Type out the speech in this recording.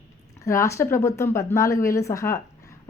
రాష్ట్ర ప్రభుత్వం 14,000 సహా.